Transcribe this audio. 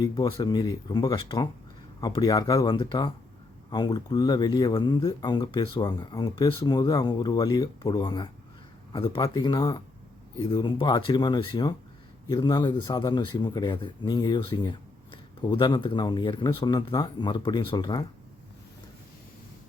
Big பாஸை மீறி ரொம்ப கஷ்டம். அப்படி யாருக்காவது வந்துட்டால் அவங்களுக்குள்ளே வெளியே வந்து அவங்க பேசுவாங்க. அவங்க பேசும்போது அவங்க ஒரு வழி போடுவாங்க. அது பார்த்திங்கன்னா இது ரொம்ப ஆச்சரியமான விஷயம். இருந்தாலும் இது சாதாரண விஷயமும் கிடையாது. நீங்கள் யோசிங்க. இப்போ உதாரணத்துக்கு நான் ஒன்று ஏற்கனவே சொன்னது தான் மறுபடியும் சொல்கிறேன்.